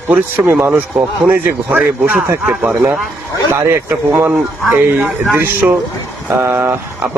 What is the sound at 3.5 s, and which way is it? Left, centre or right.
Speech, right.